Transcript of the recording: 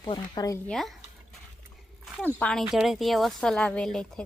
પોરા કરી લ્યા. કેમ પાણી જડે તે અસલ આવેલે થઈ.